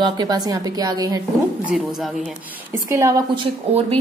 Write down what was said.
तो आपके पास यहाँ पे क्या आ गए हैं, 2 जीरोस आ गए हैं। इसके अलावा कुछ एक और भी।